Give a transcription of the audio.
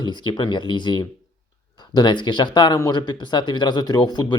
Англійській прем'єр-лізі. Донецький «Шахтар» може підписати відразу трьох футболістів.